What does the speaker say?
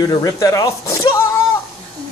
To rip that off.